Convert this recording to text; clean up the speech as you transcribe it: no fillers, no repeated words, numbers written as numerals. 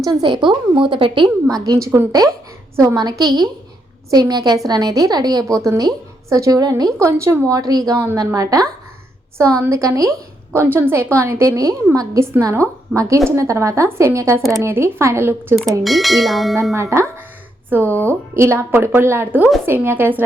కొంచెం సేపు మూత పెట్టి మగ్గించుకుంటే సో మనకి సేమియా కేసరి అనేది రెడీ అయిపోతుంది. సో చూడండి, కొంచెం వాటరీగా ఉందన్నమాట. సో అందుకని కొంచెం సేపు అనేది మగ్గిస్తున్నాను. మగ్గించిన తర్వాత సేమియా కేసరి అనేది ఫైనల్ లుక్ చూసేయండి, ఇలా ఉందన్నమాట. సో ఇలా పొడి పొడిలాడుతూ సేమియా కేసరి.